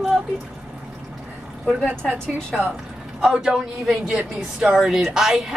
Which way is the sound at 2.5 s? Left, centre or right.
Centre.